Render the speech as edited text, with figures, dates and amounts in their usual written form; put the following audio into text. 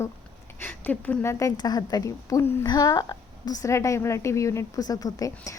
ते पुन्हा त्यांच्या हाताने पुन्हा दुसऱ्या टाईमला TV unit पुसत होते.